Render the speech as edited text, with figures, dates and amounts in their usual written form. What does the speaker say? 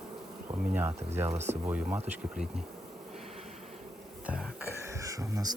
Поміняти. Взяли з собою маточки плідні. Так, що в нас?